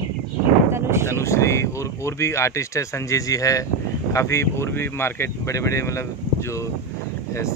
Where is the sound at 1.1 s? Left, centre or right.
Left.